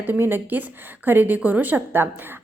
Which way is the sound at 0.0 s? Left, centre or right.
Right.